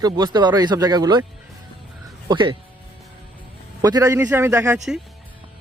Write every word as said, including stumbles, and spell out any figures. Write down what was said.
একটু বসতে পারো এইসব জায়গাগুলোয়। ওকে, প্রতিটা জিনিসই আমি দেখাচ্ছি।